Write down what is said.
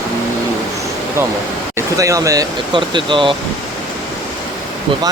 I już do domu. Tutaj mamy korty do pływania.